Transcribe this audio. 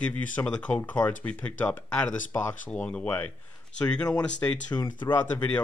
Give you some of the code cards we picked up out of this box along the way. So you're going to want to stay tuned throughout the video.